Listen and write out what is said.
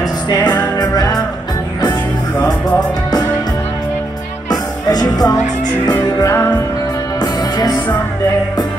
Stand around and you crumble as you fall to the ground. And just someday.